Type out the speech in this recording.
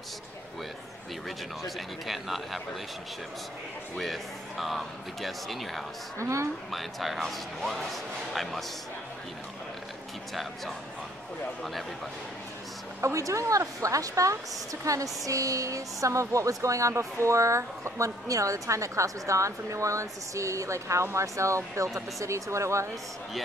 With the originals, and you can't not have relationships with the guests in your house. You know, my entire house is New Orleans. I must, keep tabs on everybody. Are we doing a lot of flashbacks to kind of see some of what was going on before, when, you know, the time that Klaus was gone from New Orleans, to see like how Marcel built up the city to what it was? Yeah.